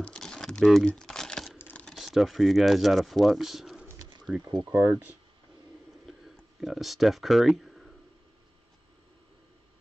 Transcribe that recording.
Big stuff for you guys out of Flux. Pretty cool cards. Got a Steph Curry.